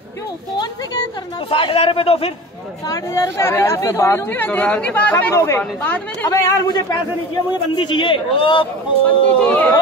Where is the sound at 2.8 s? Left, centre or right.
Left.